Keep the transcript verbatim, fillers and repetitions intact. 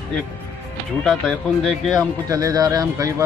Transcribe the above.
एक झूठा तयख़्क़ुन दे के हमको चले जा रहे हैं। हम कई बार।